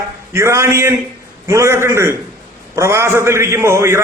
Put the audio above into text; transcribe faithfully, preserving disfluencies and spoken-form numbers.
Iranian മുളകൊക്കെ ഉണ്ട്. പ്രവാസത്തിലിരിക്കുമ്പോ.